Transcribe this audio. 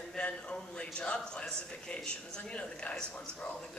Men-only job classifications. And you know, the guys ones were all the good.